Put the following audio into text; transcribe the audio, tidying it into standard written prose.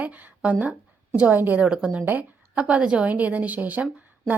ഒന്ന് ജോയിൻ ചെയ്ത് കൊടുക്കുന്നുണ്ട്. അപ്പോൾ അത് ജോയിൻ ചെയ്തതിന് ശേഷം.